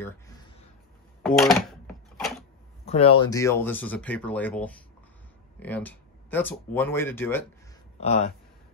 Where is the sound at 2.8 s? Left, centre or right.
Centre.